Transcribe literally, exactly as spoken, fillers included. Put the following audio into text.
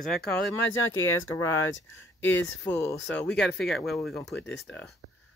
As I call it, my junky ass garage is full. So we gotta figure out where we're gonna put this stuff.